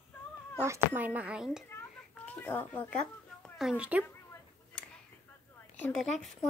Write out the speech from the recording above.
Lost My Mind. You can go look up on YouTube. And the next one.